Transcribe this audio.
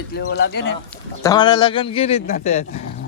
એટલે એવો લાગે ને. તમારા લગ્ન કેવી રીતના થયા?